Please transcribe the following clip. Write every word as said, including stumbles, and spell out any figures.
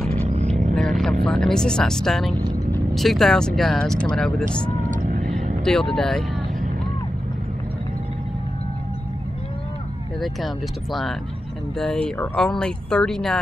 And they're gonna come fly. I mean, is this not stunning? two thousand guys coming over this deal today. Here they come, just a flying. And they are only thirty-nine.